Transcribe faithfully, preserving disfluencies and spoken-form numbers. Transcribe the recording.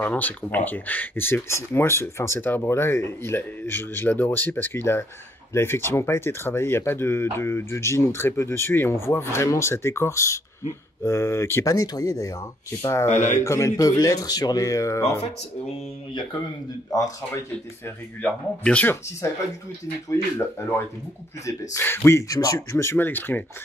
Parlant, c'est compliqué. Et c'est, c'est- moi, ce- enfin, cet arbre-là, il a, je, je l'adore aussi parce qu'il a, il a effectivement pas été travaillé. Il n'y a pas de, de, de jin ou très peu dessus, et on voit vraiment cette écorce Mm. euh, qui est pas nettoyée d'ailleurs, hein, qui est pas euh, Elle a été comme elles peuvent l'être nettoyée un petit peu. sur les. euh, Bah, en fait, on- il y a quand même un travail qui a été fait régulièrement. Bien sûr. Si ça n'avait pas du tout été nettoyé, elle elle aurait été beaucoup plus épaisse. Oui, je me suis, je me suis mal exprimé.